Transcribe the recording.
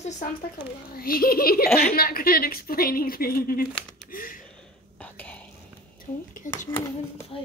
This sounds like a lie. I'm not good at explaining things. Okay. Don't catch me on fire.